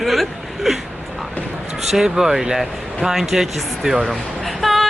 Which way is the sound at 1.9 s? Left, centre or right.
Centre.